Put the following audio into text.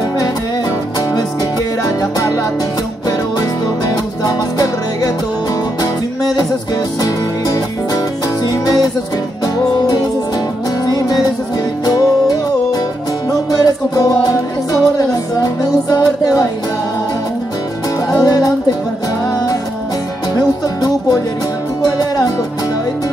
Meneo. No es que quiera llamar la atención, pero esto me gusta más que el reggaetón. Si me dices que sí, si me dices que no, si me dices que yo no puedes comprobar el sabor de la sal, me gusta verte bailar, para adelante y para atrás. Me gusta tu pollerita, tu pollera cortita y tu